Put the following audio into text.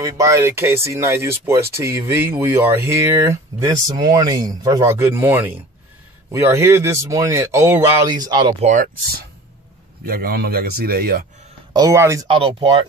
Everybody to KC 92 Sports TV. We are here this morning. First of all, good morning. We are here this morning at O'Reilly's Auto Parts. I don't know if y'all can see that. Yeah. O'Reilly's Auto Parts.